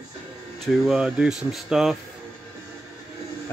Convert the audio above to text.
to do some stuff.